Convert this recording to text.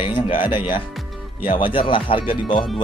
Kayaknya nggak ada ya. Ya wajarlah harga di bawah.